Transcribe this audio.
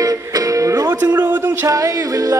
รู้ถึงรู้ต้องใช้เวลา